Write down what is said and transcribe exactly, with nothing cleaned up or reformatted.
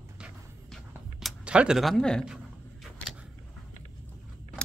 잘 들어갔네.